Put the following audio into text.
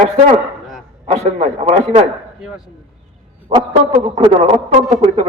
আসছেন? আসেন নাই, আমরা আসি নাই। অত্যন্ত দুঃখজনক, অত্যন্ত পরিতাপের।